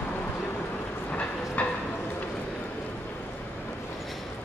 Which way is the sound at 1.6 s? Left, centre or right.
Left.